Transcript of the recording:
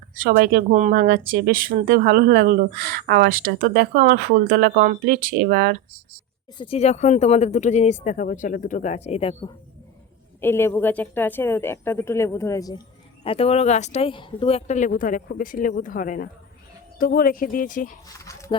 সবাইকে ঘুম ভাঙাচ্ছে, বেশ শুনতে ভালো লাগলো আওয়াজটা। তো দেখো আমার ফুল তোলা কমপ্লিট। এবার এসেছি যখন তোমাদের দুটো জিনিস দেখাবো, চলো। দুটো গাছ, এই দেখো, এই লেবু গাছ একটা আছে, একটা দুটো লেবু ধরেছে। এত বড় গাছটাই দু একটা লেবু ধরে, খুব বেশি লেবু ধরে না, তবুও রেখে দিয়েছি।